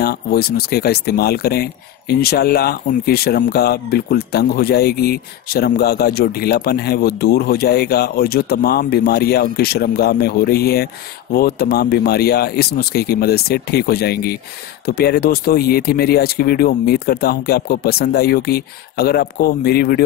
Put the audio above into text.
वो इस नुस्खे का इस्तेमाल करें, इंशाअल्लाह उनकी शर्मगाह बिल्कुल तंग हो जाएगी, शर्मगाह का जो ढीलापन है वो दूर हो जाएगा और जो तमाम बीमारियां उनकी शर्मगाह में हो रही है वो तमाम बीमारियां इस नुस्खे की मदद से ठीक हो जाएंगी। तो प्यारे दोस्तों, ये थी मेरी आज की वीडियो। उम्मीद करता हूँ कि आपको पसंद आई होगी। अगर आपको मेरी वीडियो